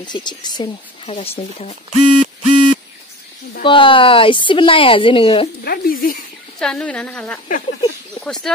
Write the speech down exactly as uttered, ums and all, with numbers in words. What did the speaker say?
थिगसेनो हागासिनो बिथाङा। बा एसेबो नाया जे नोङो। बिराद बिजि। जानो लुगैनानै हाला खस्थ'।